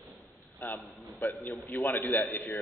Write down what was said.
But you want to do that if you're